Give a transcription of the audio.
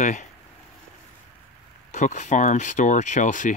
Cook Farm Store, Chelsea.